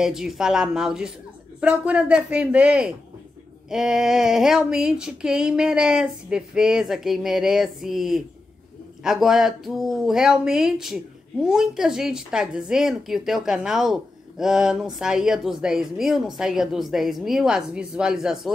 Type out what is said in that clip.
De falar mal disso. Procura defender realmente quem merece defesa, quem merece. Agora, tu realmente, muita gente está dizendo que o teu canal não saía dos 10 mil, não saía dos 10 mil, as visualizações.